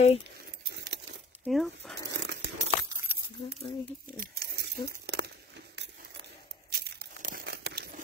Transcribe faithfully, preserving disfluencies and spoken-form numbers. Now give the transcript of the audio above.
Yep. Right here. Yep.